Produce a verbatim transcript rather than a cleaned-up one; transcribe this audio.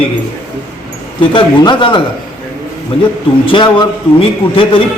गेले, ते काय गुन्हा झाला का? म्हणजे तुमच्यावर तुम्ही कुठेतरी.